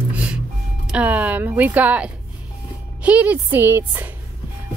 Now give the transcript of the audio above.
We've got heated seats.